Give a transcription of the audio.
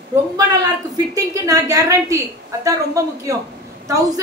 ரொம்ப நல்லா இருக்கு. ஃபிட்டிங்க்கு நான் கேரண்டி, அதான் ரொம்ப முக்கியம். 1000.